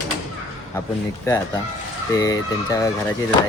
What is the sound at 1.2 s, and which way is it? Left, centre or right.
Speech, centre.